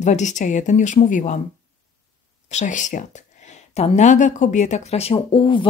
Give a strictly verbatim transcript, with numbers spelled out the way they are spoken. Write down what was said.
dwadzieścia jeden już mówiłam. Wszechświat. Ta naga kobieta, która się uwalnia.